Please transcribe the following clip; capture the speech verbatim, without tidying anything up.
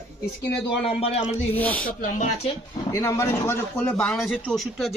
স্ক্রিনে দেওয়া নাম্বারে আমাদের imo WhatsApp number আছে, এই নাম্বারে যোগাযোগ করলে বাংলাদেশের চৌষট্টি।